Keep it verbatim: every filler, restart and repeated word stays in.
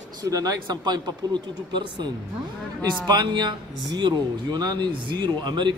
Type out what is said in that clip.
Sudah naik sampai empat puluh tujuh persen. Espanya zero, Yunani zero, Amerika.